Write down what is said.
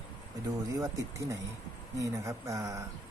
ไปดูที่ว่าติดที่ไหนนี่นะครับ